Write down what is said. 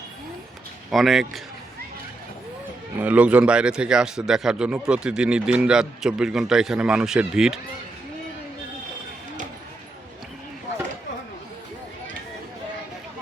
অনেক লোকজন বাইরে থেকে আসছে দেখার জন্য। প্রতিদিনই দিন রাত 24 ঘন্টা এখানে মানুষের ভিড়।